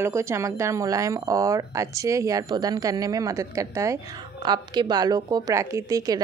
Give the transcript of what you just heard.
बालों को चमकदार, मुलायम और अच्छे हेयर प्रदान करने में मदद करता है। आपके बालों को प्राकृतिक।